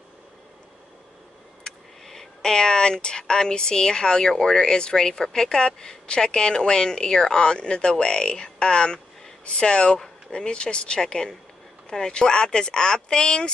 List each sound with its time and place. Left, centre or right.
2.0 s speech: centre